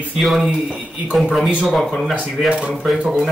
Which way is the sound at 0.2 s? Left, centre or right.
Centre.